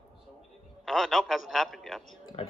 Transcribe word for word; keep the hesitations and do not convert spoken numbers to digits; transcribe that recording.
Oh, nope, hasn't happened yet. I